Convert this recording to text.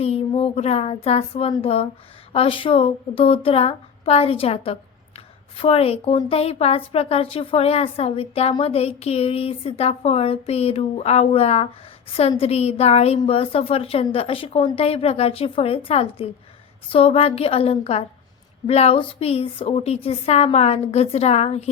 मोगरा, जास्वंद, अशोक, धोत्रा, पारिजातक. फळे कोणत्याही 5 प्रकारची फळे असावीत. त्यामध्ये केळी, सीताफळ, पेरू, आवळा, संत्री, डाळिंब, सफरचंद अशी कोणत्याही प्रकारची फळे चालतील. सौभाग्य अलंकार: ब्लाऊज पीस, ओटीचे सामान, गजरा.